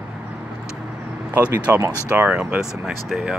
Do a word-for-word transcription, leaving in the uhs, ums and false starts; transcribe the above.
Supposed to be talking about Star Realm, but it's a nice day out.